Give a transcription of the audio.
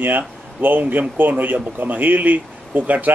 Waunge mkono jambo kama hili kukataa.